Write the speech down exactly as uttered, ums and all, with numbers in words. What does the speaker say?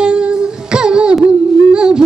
Call हुन्न।